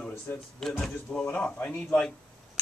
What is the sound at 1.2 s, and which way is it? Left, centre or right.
Speech, left.